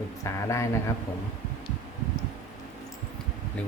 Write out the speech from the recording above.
ปรึกษาได้นะครับผม หรือ